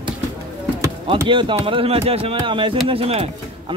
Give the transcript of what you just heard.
কি হতো আমরা সময় আছে সময় আমি আছেন না সময়।